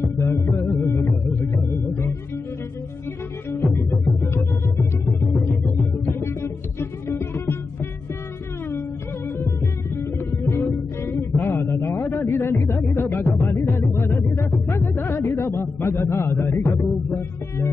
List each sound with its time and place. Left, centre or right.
0.2 s music: left
3.4 s music: left
6.0 s music: left
14.7 s a sound: left